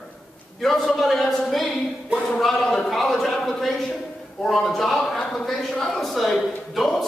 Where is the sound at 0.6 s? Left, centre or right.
Centre.